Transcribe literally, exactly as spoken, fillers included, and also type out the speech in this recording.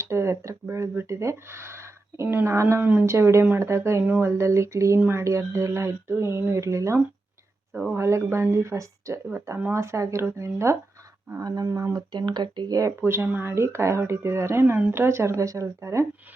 ಎತ್ತರಕ್ಕೆ ಬೆಳೆದ್ಬಿಟ್ಟಿದೆ. ಇನ್ನು ನಾನು ಮುಂಚೆ ವಿಡಿಯೋ ಮಾಡಿದಾಗ ಇನ್ನೂ ಹೊಲದಲ್ಲಿ ಕ್ಲೀನ್ ಮಾಡಿ ಅದೆಲ್ಲ ಇತ್ತು, ಏನೂ ಇರಲಿಲ್ಲ. ಸೊ ಹೊಲಕ್ಕೆ ಬಂದು ಫಸ್ಟ್ ಇವತ್ತು ಅಮಾವಾಸ್ಯೆ ಆಗಿರೋದ್ರಿಂದ ನಮ್ಮ ಮುತ್ತಿನ ಕಟ್ಟಿಗೆ ಪೂಜೆ ಮಾಡಿ ಕಾಯಿ ಹೊಡಿತಿದ್ದಾರೆ, ನಂತರ ಚರಗ ಚೆಲ್ತಾರೆ.